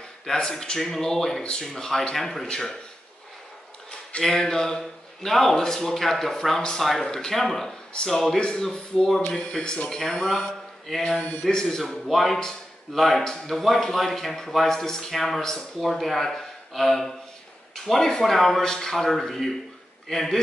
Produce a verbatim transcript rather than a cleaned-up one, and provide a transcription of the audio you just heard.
That's extreme low and extreme high temperature. And, uh, now let's look at the front side of the camera. So this is a four megapixel camera, and this is a white light. The white light can provide this camera support that, um, twenty-four hours color view. And this